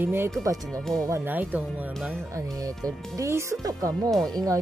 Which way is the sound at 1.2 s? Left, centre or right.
Right.